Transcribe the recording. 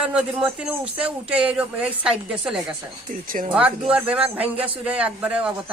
নদীর মধ্যে উঠছে, উঠে এই সাইড দিয়ে চলে গেছে। ঘর দুয়ার বেমাক ভাঙ্গা চুরে একবারে অবস্থা।